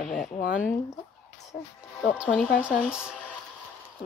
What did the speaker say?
It 1, oh, 25 cents.